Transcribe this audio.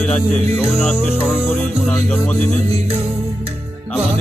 রাজ্যে রবীন্দ্রনাথকে স্মরণ করি ওনার জন্মদিনে। আমাদের।